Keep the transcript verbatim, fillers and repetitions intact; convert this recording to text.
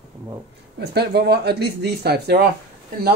Well, Espe- well, well, at least these types. There are another.